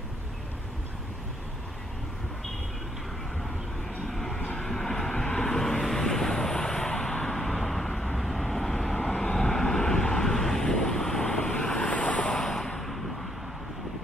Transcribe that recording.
(no speech)